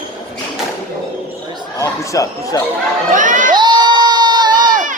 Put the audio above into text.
아, good shot, good shot.